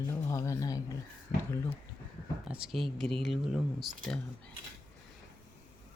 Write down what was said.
হবে না এগুলো ধুলো। আজকে এই গ্রিলগুলো মুছতে হবে।